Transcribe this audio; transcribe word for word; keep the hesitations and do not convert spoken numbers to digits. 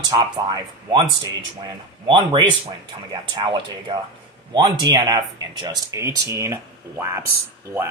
Top five, one stage win, one race win coming at Talladega, one D N F, and just eighteen laps left.